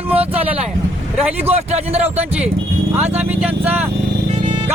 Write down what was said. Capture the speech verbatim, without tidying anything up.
झालेला आहे. राहिली गोष्ट राजेंद्र राऊतांची, आज आम्ही त्यांचा.